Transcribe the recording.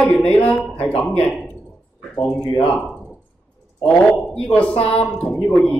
原理咧係咁嘅，望住啊！我呢個三同呢個二。